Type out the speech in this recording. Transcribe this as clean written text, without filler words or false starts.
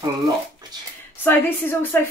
Flocked. So this is also